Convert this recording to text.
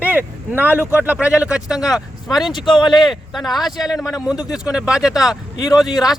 4 కోట్ల ప్రజలు ఖచ్చితంగా స్మరించుకోవాలి. తన ఆశయాలను మనం ముందుకు తీసుకునే బాధ్యత ఈరోజు ఈ రాష్ట్ర.